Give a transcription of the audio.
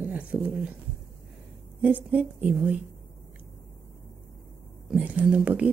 El azul este y voy mezclando un poquito.